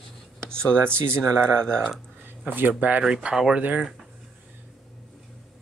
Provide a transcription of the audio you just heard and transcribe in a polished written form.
So that's using a lot of your battery power there.